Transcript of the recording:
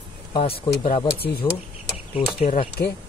पास कोई बराबर चीज़ हो तो उस पर रख के।